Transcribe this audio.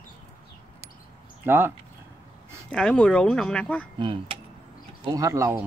Đó. Trời ơi, mùi rượu nồng nặc quá. Ừ. Uống hết lâu.